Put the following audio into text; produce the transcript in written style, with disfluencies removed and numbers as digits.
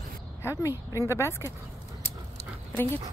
Help me, bring the basket. Bring it.